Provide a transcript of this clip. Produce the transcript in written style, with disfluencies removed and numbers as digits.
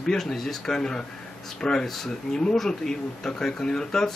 Неизбежно здесь камера справиться не может, и вот такая конвертация.